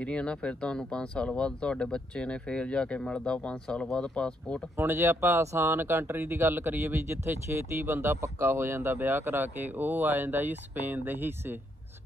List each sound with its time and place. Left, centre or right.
0.0 s speech: centre
4.7 s speech: right